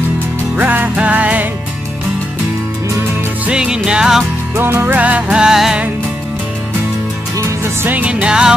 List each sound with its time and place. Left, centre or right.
0.6 s music: right
3.4 s music: centre
4.6 s music: right; by 5.8 s centre
7.8 s music: right